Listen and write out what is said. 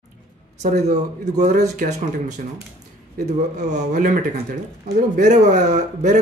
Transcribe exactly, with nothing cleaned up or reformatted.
Sir, ಇದು ಇದು Godrej cash counting machine. ಇದು ವಾಲ್ಯೂಮೆಟಿಕ್ ಅಂತೇಳಿ. ಅದು ಬೇರೆ ಬೇರೆ.